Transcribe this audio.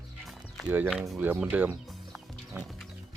เหยื่อยังเหลือเหมือนเดิม